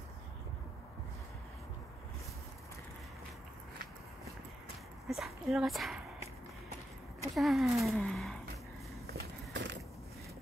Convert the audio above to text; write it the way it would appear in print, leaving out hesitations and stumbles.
가자, 일로 가자. 가자.